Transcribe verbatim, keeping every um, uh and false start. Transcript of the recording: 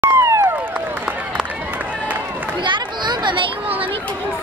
We got a balloon, but Megan won't let me freaking.